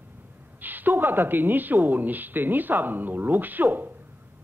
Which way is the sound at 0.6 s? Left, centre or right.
Right.